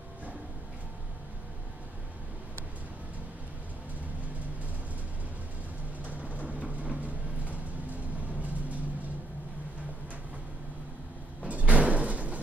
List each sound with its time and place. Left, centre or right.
6.3 s a sound: right
7.9 s music: right
11.4 s door: right